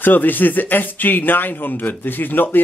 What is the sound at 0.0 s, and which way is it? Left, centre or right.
Speech, left.